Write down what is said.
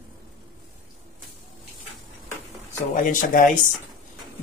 So, ayan siya guys.